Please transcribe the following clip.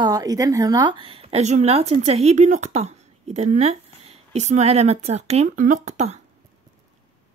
إذا هنا الجملة تنتهي بنقطة، إذا اسم علامة الترقيم نقطة.